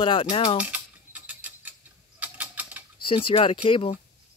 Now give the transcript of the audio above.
It out now, since you're out of cable.